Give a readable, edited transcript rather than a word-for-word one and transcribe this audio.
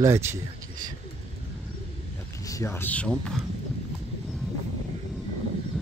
Leci jakiś jastrząb.